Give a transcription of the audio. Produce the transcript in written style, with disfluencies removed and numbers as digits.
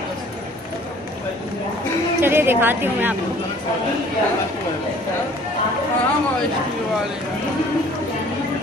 चलिए दिखाती हूँ मैं आपको।